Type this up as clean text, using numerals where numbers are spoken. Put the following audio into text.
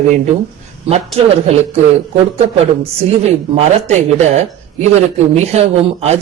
வேண்டும். மற்றவர்களுக்கு கொடுக்கப்படும் சிலுவை மரத்தை விட இவருக்கு மிகவும்.